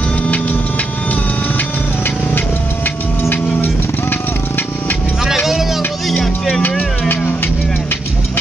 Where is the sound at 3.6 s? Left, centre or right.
Left.